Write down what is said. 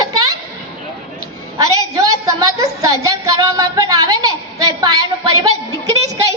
શકાય? અરે, જો આ સમાજનું સર્જન કરવામાં પણ આવે ને, તો એ પાયાનું પરિબળ દીકરી જ કહી.